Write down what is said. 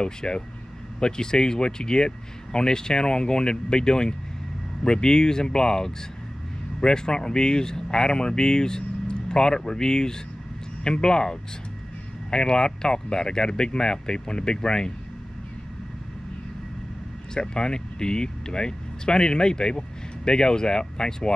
Show. What you see is what you get. On this channel, I'm going to be doing reviews and blogs, restaurant reviews, item reviews, product reviews, and blogs. I got a lot to talk about. I got a big mouth, people, and a big brain. Is that funny to you? To me? It's funny to me, people. Big O's out. Thanks for watching.